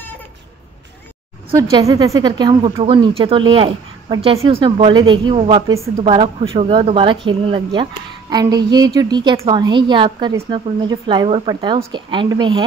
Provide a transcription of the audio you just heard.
सो जैसे तैसे करके हम गुटरू को नीचे तो ले आए, बट जैसे ही उसने बॉलें देखी वो वापस से दोबारा खुश हो गया और दोबारा खेलने लग गया। एंड ये जो डीकैथलॉन है ये आपका रिसना पुल में जो फ्लाईओवर पड़ता है उसके एंड में है।